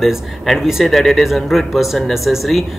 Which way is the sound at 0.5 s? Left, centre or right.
Centre.